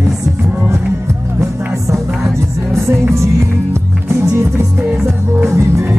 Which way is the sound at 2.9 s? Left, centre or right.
Right.